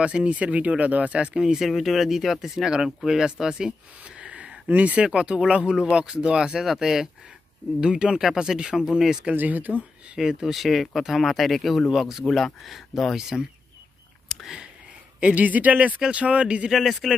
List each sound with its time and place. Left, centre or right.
0.0 s speech: right
1.4 s speech: centre
4.6 s speech: right
5.0 s speech: right
6.6 s speech: centre
7.8 s speech: right
8.2 s speech: centre
9.3 s speech: right
10.1 s speech: centre
11.9 s speech: centre
14.3 s a sound: centre
15.1 s speech: right
16.7 s speech: centre